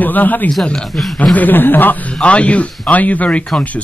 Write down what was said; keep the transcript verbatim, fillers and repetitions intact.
Well, now, having said that, are, are you are you very conscious?